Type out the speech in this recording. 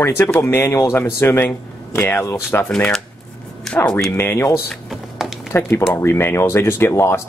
Typical manuals, I'm assuming. Yeah, a little stuff in there. I don't read manuals. Tech people don't read manuals. They just get lost.